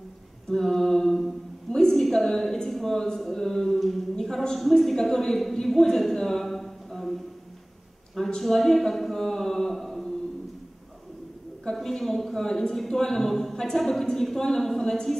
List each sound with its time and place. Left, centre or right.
0.5 s a woman's voice: centre
8.4 s speech: centre
11.7 s a sound: centre
12.0 s a woman's voice: centre